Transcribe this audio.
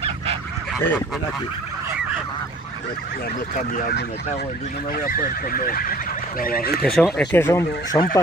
Ven aquí. Ya me está mirando, me cago en ti, no me voy a poder comer la barriga. Es que son.